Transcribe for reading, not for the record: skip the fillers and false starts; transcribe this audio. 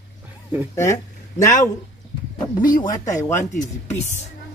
Eh? Now, me, what I want is peace.